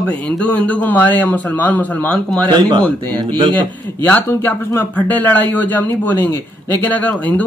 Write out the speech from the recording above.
हिंदू हिंदू को मारे या मुसलमान मुसलमान को मारे, हम नहीं बोलते हैं, ठीक है। या तो उनकी आपस में फड्डे लड़ाई हो जाए, हम नहीं बोलेंगे, लेकिन अगर हिंदू।